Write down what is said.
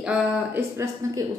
इस प्रश्न के।